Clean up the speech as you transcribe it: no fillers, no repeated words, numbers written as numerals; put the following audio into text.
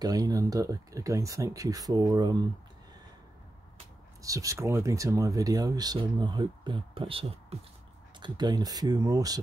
Again, and again, thank you for subscribing to my videos. I hope perhaps I could gain a few more.